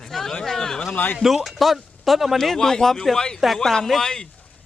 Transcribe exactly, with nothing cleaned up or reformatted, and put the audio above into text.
เหลือไว้ทำไร ดูต้นต้นเอามานี่ดูความแตกต่างนี่